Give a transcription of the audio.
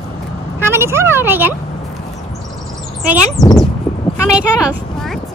How many turtles, Reagan? Reagan? How many turtles? 1,